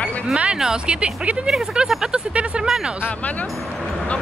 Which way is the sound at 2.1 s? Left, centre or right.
Right.